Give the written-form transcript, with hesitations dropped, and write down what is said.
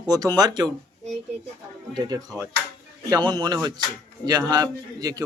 প্রথমবার কেউ ডেকে খাওয়াচ্ছে, কেমন মনে হচ্ছে যে হ্যাঁ, যে কেউ?